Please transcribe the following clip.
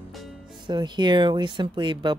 So here we simply bubble.